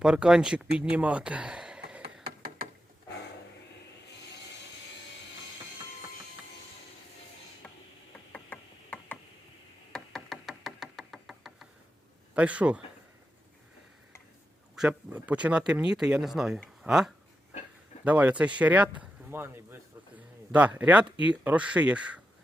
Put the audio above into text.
Парканчик піднімати. Та й що? Вже почина темніти, я не знаю. А? Давай, оце ще ряд. Туман і швидко темніє. Да, ряд і розшиєш.